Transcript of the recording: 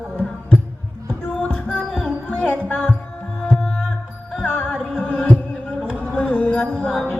ดูท่านเมตตา อารี เหมือน